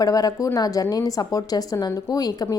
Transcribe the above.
ఇప్పటివరకు నా జర్నీని సపోర్ట్ చేస్తున్నందుకు. ఇక మీ.